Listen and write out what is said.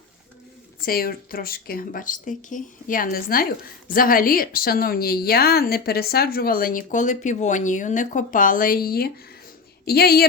Цей трошки, бачите, який? Я не знаю. Взагалі, шановні, я не пересаджувала ніколи півонію, не копала її. Я її